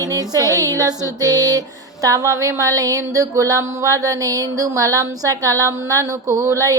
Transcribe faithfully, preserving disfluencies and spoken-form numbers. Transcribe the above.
శైలసుతే తవ విమలేందు కులం వదనేందు మలం సకలం ననుకూలయ.